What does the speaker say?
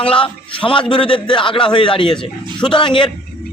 বাংলা সমাজ বিরোধীদের আগড়া হয়ে দাঁড়িয়েছে। সুতরাং এর